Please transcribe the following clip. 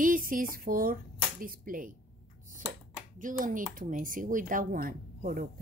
This is for display, so you don't need to mess it with that one or open.